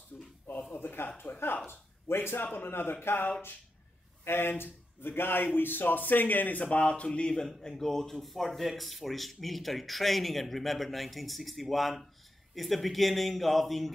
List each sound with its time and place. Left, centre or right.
0.1 s a sound: centre
0.7 s speech: left
1.7 s speech: left
2.4 s a man's voice: left
7.7 s speech: centre